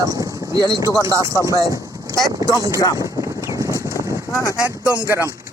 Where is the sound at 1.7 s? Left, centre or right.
Right.